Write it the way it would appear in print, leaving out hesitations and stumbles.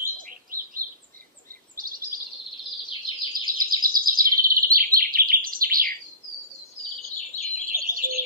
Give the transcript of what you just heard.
(no speech)